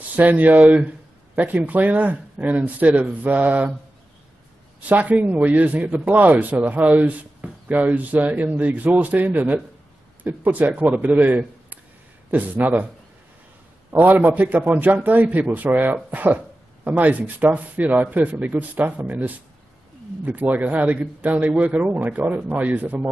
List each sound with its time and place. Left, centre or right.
0.1 s a man's voice: right
4.7 s a man's voice: right
14.2 s a man's voice: right